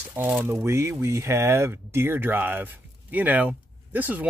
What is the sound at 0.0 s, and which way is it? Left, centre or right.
Speech, right.